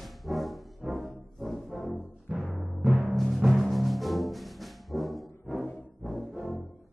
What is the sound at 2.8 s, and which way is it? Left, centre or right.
Timpani, centre.